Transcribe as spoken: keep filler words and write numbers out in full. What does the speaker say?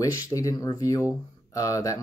Wish they didn't reveal uh, that.